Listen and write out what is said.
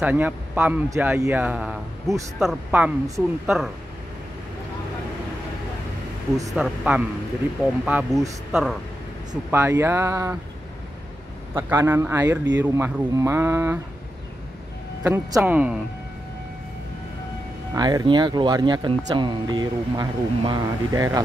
Tulisannya Pam Jaya, Booster Pam Sunter. Booster pump, jadi pompa booster supaya tekanan air di rumah-rumah kenceng. Airnya keluarnya kenceng di rumah-rumah di daerah.